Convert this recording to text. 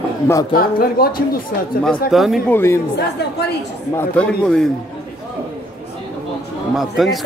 Matando igual o time do Santos. Matando e engolindo. Santos não, Corinthians. Matando e engolindo. Matando.